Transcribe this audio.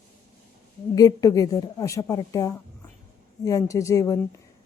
Get together अशा पार्ट्या यांचे जेवण.